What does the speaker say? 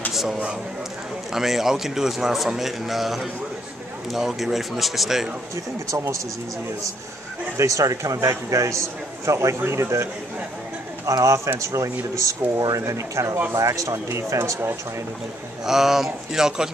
So, I mean, all we can do is learn from it and, you know, get ready for Michigan State. Do you think it's almost as easy as they started coming back, you guys felt like you needed to, on offense, really needed to score, and then you kind of relaxed on defense while trying to make that happen? You know, Coach